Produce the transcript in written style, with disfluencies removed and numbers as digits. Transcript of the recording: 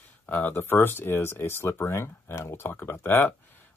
The first is a slip ring, and we'll talk about that.